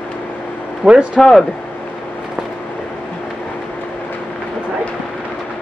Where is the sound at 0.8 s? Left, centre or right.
Centre.